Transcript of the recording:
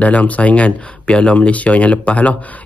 Dalam saingan Piala Malaysia yang lepas lah.